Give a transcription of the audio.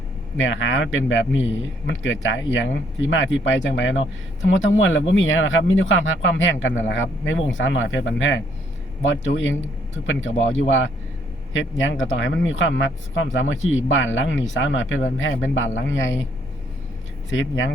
เนื้อหามันเป็นแบบนี้มันเกิดจากอีหยังที่มาที่ไปจังไดเนาะทั้งหมดทั้งมวลแล้วบ่มีหยังหรอกครับมีแต่ความฮักความแพงกันนั่นแหละครับในวงสาวน้อยเพชรบ้านแพง บอสโจเองคือเพิ่นก็บอกอยู่ว่า เฮ็ดหยังก็ต้องให้มันมีความมักความสามัคคีบ้านหลังนี้สาวน้อยเพชรบ้านแพงเป็นบ้านหลังใหญ่ สิเฮ็ดหยัง